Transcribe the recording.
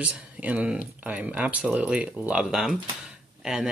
And I absolutely love them. And